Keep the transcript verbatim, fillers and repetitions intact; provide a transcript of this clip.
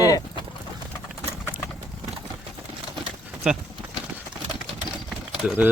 तर.